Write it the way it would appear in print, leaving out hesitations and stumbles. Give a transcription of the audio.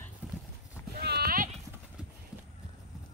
Trot.